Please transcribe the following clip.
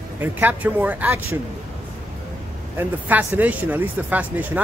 And capture more action and the fascination, at least the fascination.